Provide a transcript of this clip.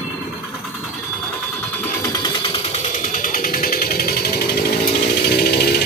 (no speech)